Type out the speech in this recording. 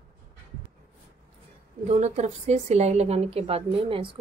दोनों तरफ से सिलाई लगाने के बाद में मैं इसको